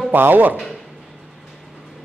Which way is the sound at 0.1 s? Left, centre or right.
Right.